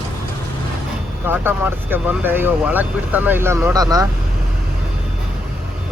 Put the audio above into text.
ಕಾಟ ಮಾಡಿಸ್ಕೆ ಬಂದೆ. ಇವಾಗ ಒಳಗೆ ಬಿಡ್ತಾನೋ ಇಲ್ಲ ನೋಡೋಣ.